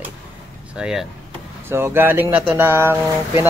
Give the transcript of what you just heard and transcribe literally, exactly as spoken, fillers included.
So, ayan. So, galing na to ng pina